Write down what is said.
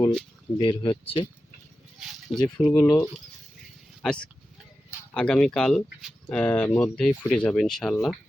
ফুল বের হচ্ছে, যে ফুলগুলো আগামীকাল মধ্যেই ফুটে যাবে ইনশাআল্লাহ।